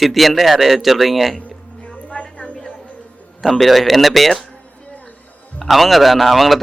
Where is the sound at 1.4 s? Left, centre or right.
Left.